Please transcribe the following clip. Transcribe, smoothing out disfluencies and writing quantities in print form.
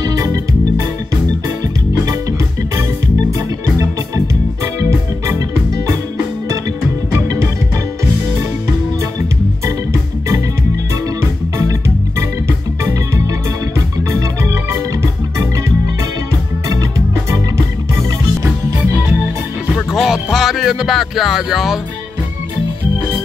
It's we call party in the backyard, y'all.